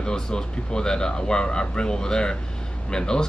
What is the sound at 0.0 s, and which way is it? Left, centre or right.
Speech, centre.